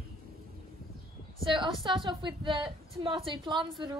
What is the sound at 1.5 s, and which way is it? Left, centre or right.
A woman's voice, centre.